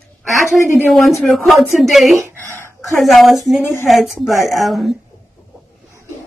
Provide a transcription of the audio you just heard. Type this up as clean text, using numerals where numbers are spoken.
I actually didn't want to record today because I was really hurt, but.